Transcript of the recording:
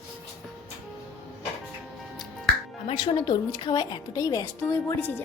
আমার সোনা তরমুজ খাওয়া এতটাই ব্যস্ত হয়ে পড়েছে যে।